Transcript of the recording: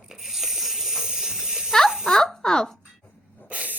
Hav, hav, hav.